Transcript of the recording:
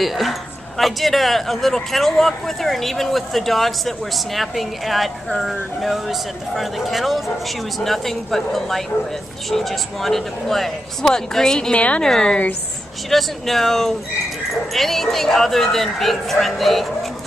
I did a little kennel walk with her, and even with the dogs that were snapping at her nose at the front of the kennel, she was nothing but polite with. She just wanted to play. So what great manners. She doesn't know anything other than being friendly.